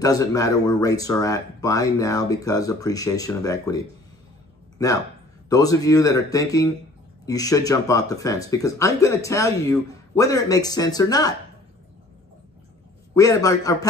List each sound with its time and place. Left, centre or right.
0.0 s speech: centre
13.1 s speech: centre